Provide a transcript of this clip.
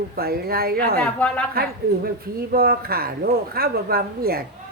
ไปไล่ลอย อาจารย์พ่อรับ ขั้นอื่นไม่ผีบ่ขาโลข้าวบางเบียด